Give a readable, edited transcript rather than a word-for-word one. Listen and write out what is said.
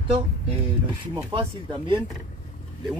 Esto lo hicimos fácil también.